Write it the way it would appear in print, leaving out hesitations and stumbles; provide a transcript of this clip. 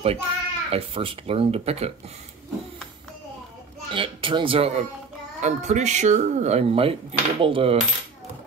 Like, I first learned to pick it. And it turns out that I'm pretty sure I might be able to.